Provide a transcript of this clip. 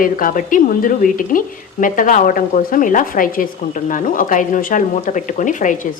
లేదు కాబట్టి ముందు వీటిని మెత్తగా అవటం కోసం ఇలా ఫ్రై చేసుకుంటున్నాను. ఒక 5 నిమిషాలు మూత పెట్టుకొని ఫ్రై చేసుకుంటున్నాను.